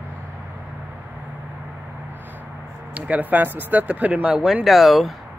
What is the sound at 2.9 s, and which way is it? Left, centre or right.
Speech, right.